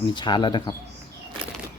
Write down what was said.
นี่ชาร์จแล้วนะครับ